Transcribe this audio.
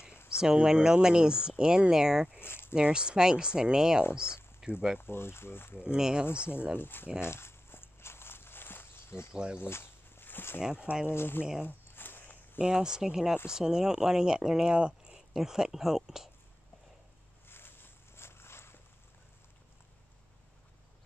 So when nobody's in there, there are spikes and nails. 2x4s with nails in them, yeah. Or plywood. Yeah, plywood with nails sticking up so they don't want to get their foot poked.